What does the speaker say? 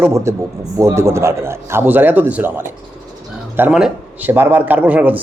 ভর্তি করতে পারবে না। আবু জার এত দিছিল আমারে, তার মানে সে বারবার কার প্রশংসা করতেছে?